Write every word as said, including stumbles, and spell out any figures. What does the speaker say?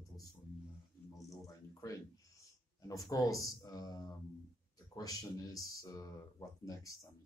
Also in, uh, in Moldova and Ukraine. And of course, um, the question is, uh, what next? I mean,